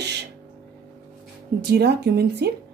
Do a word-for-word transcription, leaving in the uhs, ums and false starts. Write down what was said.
জিরা, cumin seed.